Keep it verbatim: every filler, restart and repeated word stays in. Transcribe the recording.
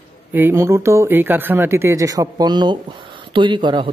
এই মূলত এই কারখানাটিতে যে সব পণ্য তৈরি করা হতো।